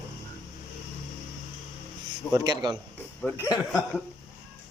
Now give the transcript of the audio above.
เปิดแก๊สก่อน เปิดแก๊ส